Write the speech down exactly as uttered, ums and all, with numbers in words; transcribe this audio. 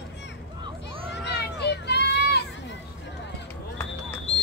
Come on, defense!